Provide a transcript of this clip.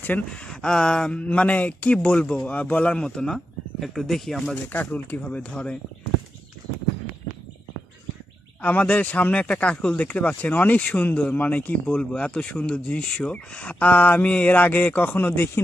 মানে কি বলবো, বলার মতো না। একটু দেখি আমরা যে কাঁকরোল কিভাবে ধরে। আমাদের সামনে একটা কাঁকরোল দেখতে পাচ্ছেন, অনেক সুন্দর, মানে কি বলবো, এত সুন্দর দৃশ্য আমি এর আগে কখনো দেখি।